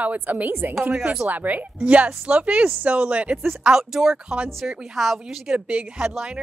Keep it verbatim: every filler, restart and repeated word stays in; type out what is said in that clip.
How it's amazing. Can you please Oh my gosh. elaborate? Yes, Slope Day is so lit. It's this outdoor concert we have. We usually get a big headliner.